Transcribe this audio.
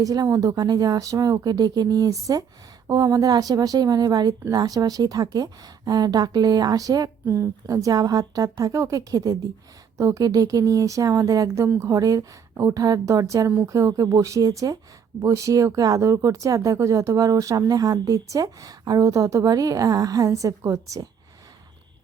গেছিলাম, ও দোকানে যাওয়ার সময় ওকে ডেকে নিয়ে এসছে। ও আমাদের আশেপাশেই, মানে বাড়ির আশেপাশেই থাকে, ডাকলে আসে, যা ভাত টাত থাকে ওকে খেতে দিই। তো ওকে ডেকে নিয়ে এসে আমাদের একদম ঘরের ওঠার দরজার মুখে ওকে বসিয়েছে, বসিয়ে ওকে আদর করছে। আর দেখো যতবার ওর সামনে হাত দিচ্ছে আর ও ততবারই হ্যান্ডশেক করছে।